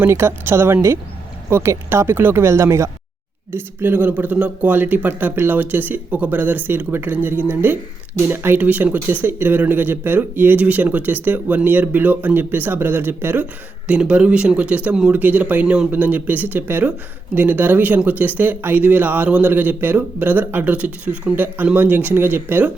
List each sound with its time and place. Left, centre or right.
0.0 s speech: right
3.5 s speech: right
13.4 s speech: centre